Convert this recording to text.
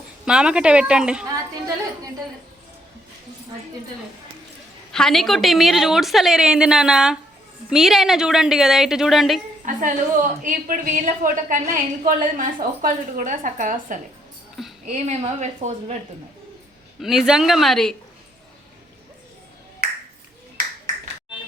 మామకట్ట పెట్టండి. తింటలేదు, తింటలేదు, తింటలేదు. హనీకుట్టి మీరు చూడసలేరు ఏంది నాన్న? మీరైనా చూడండి కదా, ఇటు చూడండి. అసలు ఇప్పుడు వీళ్ళ ఫోటో కన్నా ఎన్నుకోలేదు, మన ఒక్కళ్ళు కూడా చక్కగా వస్తలే. ఏమేమో ఫోజులు పెడుతున్నారు. నిజంగా మరి.